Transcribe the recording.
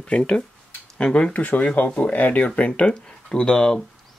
Printer. I'm going to show you how to add your printer to the